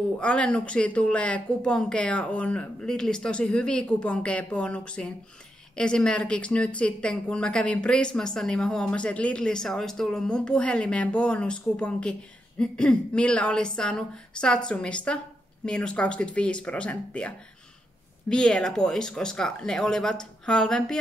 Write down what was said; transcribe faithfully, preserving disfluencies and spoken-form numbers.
Alennuksia tulee, kuponkeja on Lidlissä tosi hyviä kuponkeja bonuksiin. Esimerkiksi nyt sitten, kun mä kävin Prismassa, niin mä huomasin, että Lidlissä olisi tullut mun puhelimeen bonuskuponki, millä olisi saanut Satsumista miinus kaksikymmentäviisi prosenttia vielä pois, koska ne olivat halvempia.